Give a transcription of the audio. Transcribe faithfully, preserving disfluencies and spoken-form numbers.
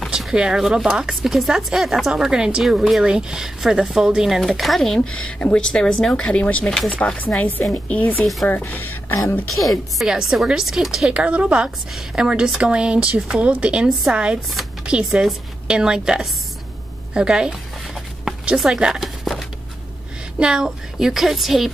To create our little box, because that's it. That's all we're gonna do really for the folding and the cutting, which there was no cutting, which makes this box nice and easy for um, kids. Yeah, so we're just gonna take our little box and we're just going to fold the insides pieces in like this, okay? Just like that. Now, you could tape